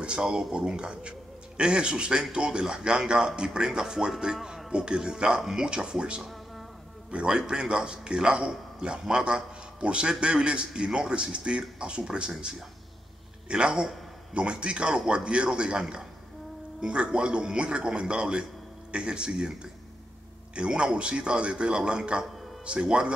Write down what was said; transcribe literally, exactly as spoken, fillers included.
Atravesado por un gancho. Es el sustento de las gangas y prendas fuertes porque les da mucha fuerza. Pero hay prendas que el ajo las mata por ser débiles y no resistir a su presencia. El ajo domestica a los guardieros de ganga. Un recuerdo muy recomendable es el siguiente. En una bolsita de tela blanca se guarda